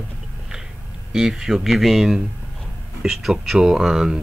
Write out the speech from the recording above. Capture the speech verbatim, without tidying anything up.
If you're given a structure and